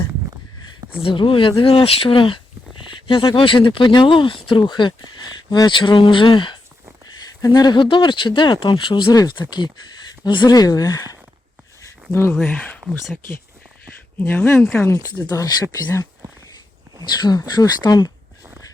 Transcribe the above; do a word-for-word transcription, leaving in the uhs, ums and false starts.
Здоров'я, дивилась вчора. Я так очі не поняла трохи вечором уже. Енергодар чи де там, що взрыв такі, взрывы були. Ось такі. Ялинка, ну туди далі підемо. Що, що ж там?